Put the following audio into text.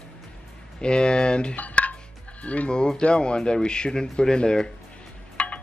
And remove that one that we shouldn't put in there.